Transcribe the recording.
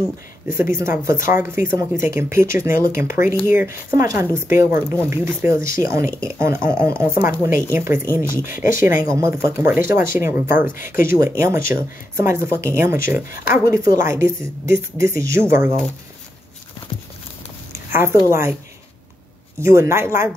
This will be some type of photography. Someone can be taking pictures and they're looking pretty here. Somebody trying to do spell work, doing beauty spells and shit on somebody who in their Empress energy. That shit ain't gonna motherfucking work. That shit in reverse because you an amateur. Somebody's a fucking amateur. I really feel like this is you, Virgo. I feel like you a nightlife.